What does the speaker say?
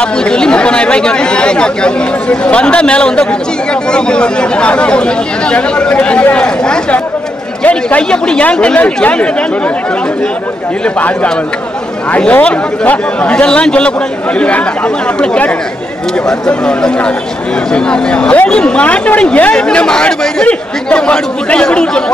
40 சொல்லி 30,000 ரூபாய்க்கு வந்தா மேல வந்தா ஏன் கையப்படி ஏன் இதெல்லாம் சொல்லக்கூடாது. மாட்டோட ஏன் மாடு.